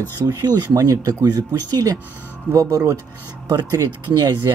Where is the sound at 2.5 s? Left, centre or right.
Right.